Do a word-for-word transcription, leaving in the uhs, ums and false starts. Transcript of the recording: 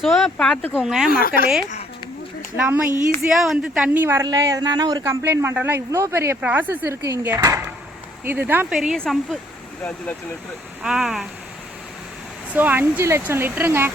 So பார்த்துக்கோங்க மக்களே, நம்ம ஈஸியாக வந்து தண்ணி வரல எதனானா ஒரு கம்ப்ளைண்ட் பண்ணுறோம்ல, இவ்வளோ பெரிய ப்ராசஸ் இருக்குது இங்கே. இதுதான் பெரிய சம்பு. இது அஞ்சு லட்சம் லிட்டரு. ஆ, ஸோ அஞ்சு லட்சம் லிட்டருங்க.